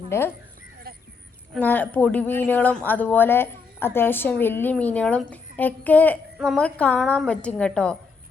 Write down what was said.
പൊടിമീനുകളും അതുപോലെ അത്യാവശ്യം വലിയ മീനുകളും ഒക്കെ നമുക്ക് കാണാൻ പറ്റും കേട്ടോ.